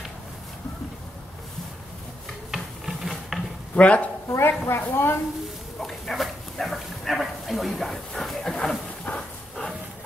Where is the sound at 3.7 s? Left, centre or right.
Left.